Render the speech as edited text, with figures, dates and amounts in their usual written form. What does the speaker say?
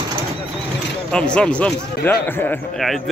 Ameẓ, ameẓ, ameẓ. La, iɛedda.